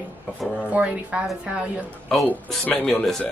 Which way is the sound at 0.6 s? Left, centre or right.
Centre.